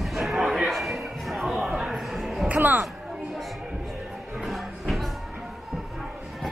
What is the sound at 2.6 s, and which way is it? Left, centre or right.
Music, right.